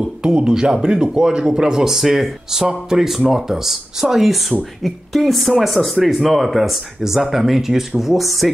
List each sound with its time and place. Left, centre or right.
0.0 s speech: right; by 8.5 s centre